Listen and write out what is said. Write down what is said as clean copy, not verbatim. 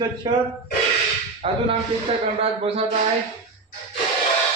छत. अजून आमच्या इथं गणराज बसत आहे.